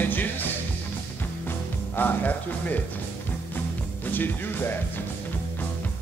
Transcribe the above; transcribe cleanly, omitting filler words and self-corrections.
Jesus, I have to admit, when you do that,